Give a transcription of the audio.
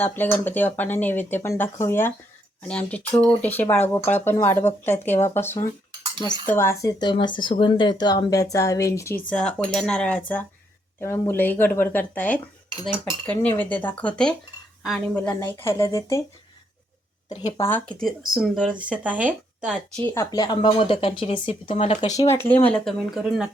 आपल्या गणपती बाप्पांना नैवेद्य पण दाखवूया. आणि आमचे छोटेसे बाळगोपाळ पण वाट बघतायत केव्हापासून. मस्त वास येतोय, मस्त सुगंध येतो आंब्याचा, वेलचीचा, ओल्या नारळाचा. त्यामुळे मुलंही गडबड करतायत. आता मी पटकन नैवेद्य दाखवते आणि मुलांनाही खायला देते. तर हे पहा किती सुंदर दिसत आहे. तर आजची आपल्या आंबा मोदकांची रेसिपी तुम्हाला कशी वाटली मला कमेंट करून नक्की.